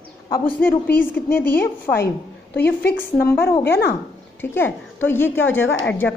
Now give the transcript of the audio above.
अब उसने रुपीज़ कितने दिए? 5, तो ये फिक्स नंबर हो गया ना, ठीक है। तो ये क्या हो जाएगा?